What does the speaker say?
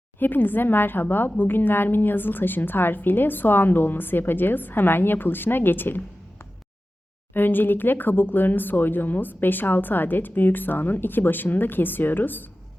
Hepinize merhaba. Bugün Nermin Yazılıtaş'ın tarifiyle soğan dolması yapacağız. Hemen yapılışına geçelim. Öncelikle kabuklarını soyduğumuz 5-6 adet büyük soğanın iki başını da kesiyoruz.